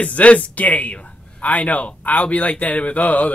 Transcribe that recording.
Is this game? I know. I'll be like that with all other.